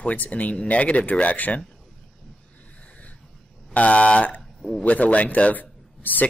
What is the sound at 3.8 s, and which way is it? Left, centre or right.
Speech, left.